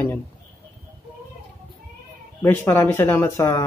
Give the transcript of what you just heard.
Yun. Guys, maraming salamat sa